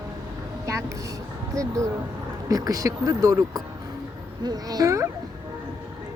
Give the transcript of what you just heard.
Yakışıklı Doruk. Yakışıklı Doruk. Evet.